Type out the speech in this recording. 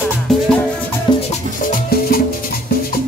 (no speech)